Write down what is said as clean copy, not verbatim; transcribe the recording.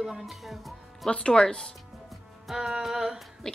Lululemon too. What stores? Like